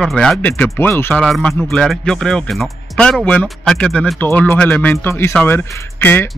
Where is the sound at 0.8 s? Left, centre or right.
Left.